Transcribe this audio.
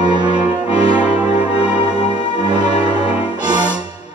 (no speech)